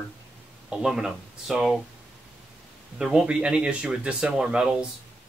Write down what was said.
aluminum. So there won't be any issue with dissimilar metals.